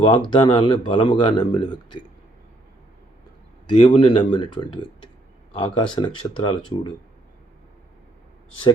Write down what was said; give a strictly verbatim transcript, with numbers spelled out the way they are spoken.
వాగ్దానాలని బలముగా నమ్మిన వ్యక్తి, దేవుణ్ణి నమ్మినటువంటి వ్యక్తి. ఆకాశ నక్షత్రాలు చూడు.